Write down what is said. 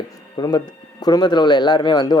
குடும்பத்தில் உள்ள எல்லாருமே வந்து.